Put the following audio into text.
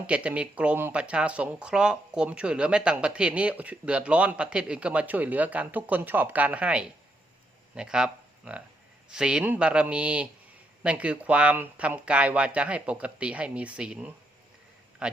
เกตจะมีกรมประชาสงเคราะห์กรมช่วยเหลือแม้ต่างประเทศนี้เดือดร้อนประเทศอื่นก็มาช่วยเหลือกันทุกคนชอบการให้ นะครับ ศีลบารมี นั่นคือความทำกายวาจาให้ปกติให้มีศีล